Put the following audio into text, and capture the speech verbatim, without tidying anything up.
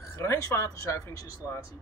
Grijswaterzuiveringsinstallatie.